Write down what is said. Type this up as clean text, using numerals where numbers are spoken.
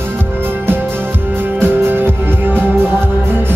You're the one.